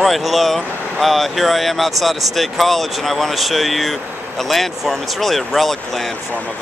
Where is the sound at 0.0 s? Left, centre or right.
Centre.